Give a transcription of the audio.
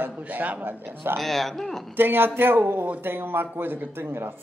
Puxava. Sabe? É, não. Tem uma coisa que é tão engraçada.